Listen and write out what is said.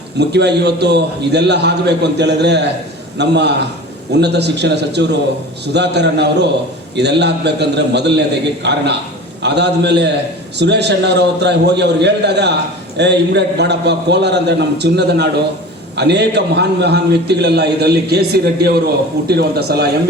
ಮುಖ್ಯವಾಗಿ ಇವತ್ತು ಇದೆಲ್ಲ ಆಗಬೇಕು ಅಂತ ಹೇಳಿದ್ರೆ ನಮ್ಮ ಉನ್ನತ ಶಿಕ್ಷಣ ಸಚಿವರು ಸುಧಾಕರ್ ಅಣ್ಣವರು ಇದೆಲ್ಲ ಆಗಬೇಕಂದ್ರೆ ಮೊದಲನೇದಾಗಿ ಕಾರಣ. ಅದಾದ ಮೇಲೆ ಸುರೇಶ್ ಅಣ್ಣವರ ಹತ್ರ ಹೋಗಿ ಅವ್ರಿಗೆ ಹೇಳಿದಾಗ, ಏ ಇಮ್ಮಿಡಿಯೇಟ್ ಮಾಡಪ್ಪ, ಕೋಲಾರ ಅಂದರೆ ನಮ್ಮ ಚಿನ್ನದ ನಾಡು, ಅನೇಕ ಮಹಾನ್ ಮಹಾನ್ ವ್ಯಕ್ತಿಗಳೆಲ್ಲ ಇದರಲ್ಲಿ KC ರೆಡ್ಡಿಯವರು ಹುಟ್ಟಿರುವಂಥ ಸ್ಥಳ, ಎಂ.